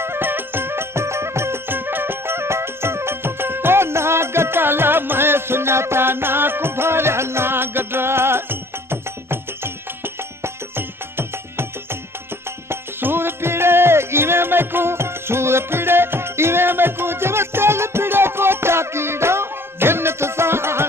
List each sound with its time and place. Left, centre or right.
0.0 s music: right